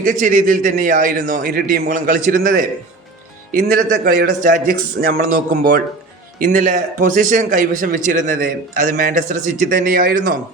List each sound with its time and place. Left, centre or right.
0.0 s speech: right